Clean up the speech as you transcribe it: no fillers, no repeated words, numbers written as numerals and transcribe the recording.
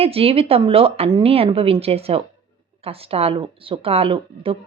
జీవితంలో అన్నీ అనుభవించేశావు. కష్టాలు, సుఖాలు, దుఃఖ.